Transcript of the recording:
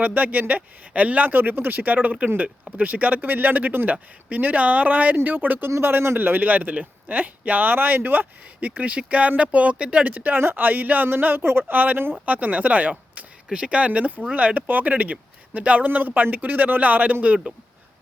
റദ്ദാക്കിയതിന്റെ എല്ലാ കറിപ്പും കൃഷിക്കാരോടൊക്കെ ഉണ്ട്. അപ്പോൾ കൃഷിക്കാർക്ക് വല്ലാണ്ട് കിട്ടുന്നില്ല. പിന്നെ ഒരു 6000 രൂപ കൊടുക്കുമെന്ന് പറയുന്നുണ്ടല്ലോ വലിയ കാര്യത്തിൽ. ഈ 6000 രൂപ ഈ കൃഷിക്കാരന്റെ പോക്കറ്റ് അടിച്ചിട്ടാണ് അതിലാന്ന് 6000 ആക്കുന്നത്. മനസ്സിലായോ? കൃഷിക്കാരന്റെ ഫുള്ളായിട്ട് പോക്കറ്റ് അടിക്കും. എന്നിട്ട് അവിടെ നിന്ന് നമുക്ക് പണ്ടിക്കൂലി തരുന്ന പോലെ 6000 നമുക്ക് കിട്ടും.